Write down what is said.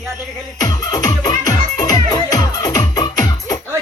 দেখে খেলি।